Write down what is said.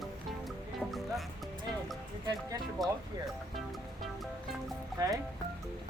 You can get the ball here. Okay.